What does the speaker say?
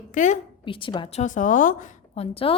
위치 맞춰서 먼저.